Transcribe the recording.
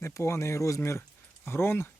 Непоганий розмір грон.